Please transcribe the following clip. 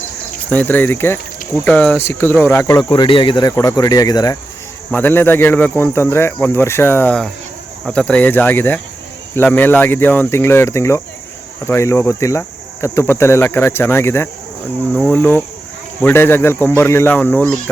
ಸ್ನೇಹಿತರೆ, ಇದಕ್ಕೆ ಕೂಟ ಸಿಕ್ಕಿದ್ರು ಅವ್ರು ಹಾಕೊಳ್ಳೋಕ್ಕೂ ರೆಡಿಯಾಗಿದ್ದಾರೆ, ಕೊಡೋಕ್ಕೂ ರೆಡಿಯಾಗಿದ್ದಾರೆ. ಮೊದಲನೇದಾಗಿ ಹೇಳಬೇಕು ಅಂತಂದರೆ ಒಂದು ವರ್ಷ ಹತ್ತತ್ರ ಏಜ್ ಆಗಿದೆ, ಇಲ್ಲ ಮೇಲಾಗಿದೆಯಾ ಒಂದು ತಿಂಗಳು 2 ತಿಂಗಳು ಅಥವಾ ಇಲ್ವೋ ಗೊತ್ತಿಲ್ಲ. ಕತ್ತು ಪತ್ತಲೆಲ್ಲ ಕರ ಚೆನ್ನಾಗಿದೆ. ನೂಲು ಬುಲ್ಡೆ ಜಾಗದಲ್ಲಿ ಕೊಂಬರಲಿಲ್ಲ, ಒಂದು ನೂಲು.